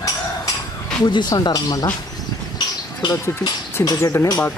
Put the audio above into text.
పూజిస్తుంటారు అనమాట. చూడొచ్చు చింత చెట్టుని బాగా.